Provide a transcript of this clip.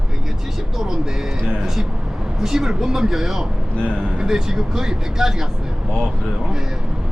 이게 70도로인데 네. 90을 못 넘겨요. 네. 근데 지금 거의 100까지 갔어요. 그래요? 네.